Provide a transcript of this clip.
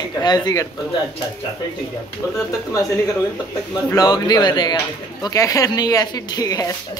ऐसे ही करता हूँ। अच्छा अच्छा फिर ठीक है, बोलते जब तक तुम ऐसे नहीं करोगे तब तक तुम्हारा ब्लॉग नहीं बनेगा। वो क्या करनी है ऐसी, ठीक है।